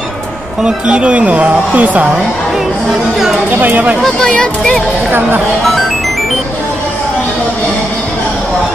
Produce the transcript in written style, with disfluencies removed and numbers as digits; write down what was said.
この黄色いのはプーさん。やばいやばい。パパやって。時間が。